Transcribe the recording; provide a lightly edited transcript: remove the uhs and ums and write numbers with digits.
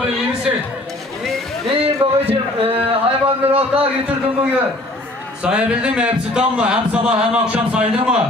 İyi misin? İyiyim babacığım. Hayvanları otluğa götürdüm bugün. Sayabildin mi? Hepsi tam mı? Hem sabah hem akşam saydı mı?